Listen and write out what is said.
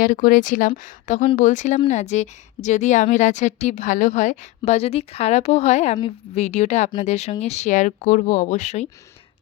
করেছিলাম, তখন বলছিলাম না যে যদি আমের আচারটি ভালো হয় বা যদি খারাপও হয় আমি ভিডিওটা আপনাদের সঙ্গে শেয়ার করব অবশ্যই।